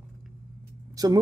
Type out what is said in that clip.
So